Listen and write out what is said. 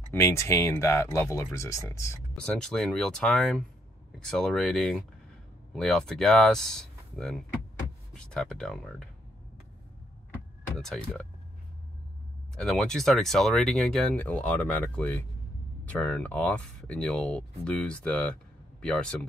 maintain that level of resistance. Essentially in real time, accelerating, lay off the gas, then just tap it downward. That's how you do it. And then once you start accelerating again, it'll automatically turn off and you'll lose the BR symbol.